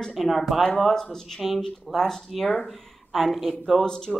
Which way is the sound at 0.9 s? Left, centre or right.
Centre.